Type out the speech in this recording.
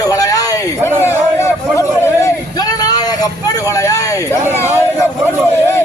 ஜனநாயக படுகொலையை. ஜனநாயக படுகொலையை.